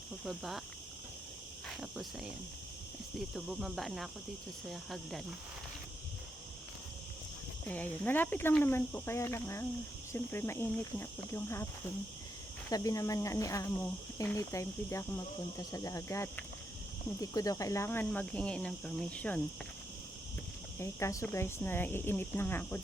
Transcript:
Pababa. Tapos ayan. Tapos dito, bumaba na ako dito sa hagdan. Kaya yun. Malapit lang naman po. Kaya lang siyempre mainit nga pag yung hapon. Sabi naman nga ni Amo, anytime pwede ako magpunta sa dagat. Hindi ko daw kailangan maghingi ng permission. Eh kaso guys, naiinip na nga ako.